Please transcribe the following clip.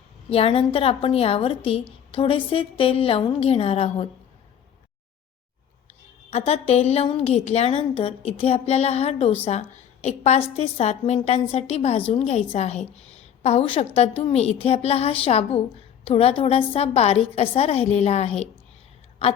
यानंतर आपण यावरती थोडेसे तेल लावून घेणार आहोत. आता तेल लावून घेतल्यानंतर इथे आपल्याला हा डोसा एक 5 ते 7 मिनिटांसाठी भाजून घ्यायचा आहे. पाहू शकता तुम्ही, इथे आपला हा शाबू थोडा थोडासा बारीक असा राहिलेला आहे.